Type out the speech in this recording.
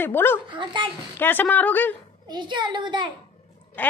बोलो। हाँ सर। कैसे मारोगे? चलो उधर।